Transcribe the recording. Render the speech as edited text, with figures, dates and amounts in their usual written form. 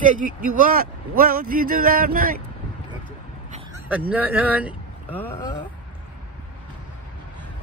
Said you what? What did you do last night? Nothing, honey. Uh-uh.